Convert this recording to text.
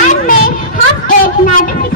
में हम एक नाटक।